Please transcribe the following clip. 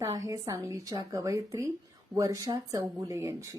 आहे सांगलीच्या कवयित्री वर्षा चौगुले यांची.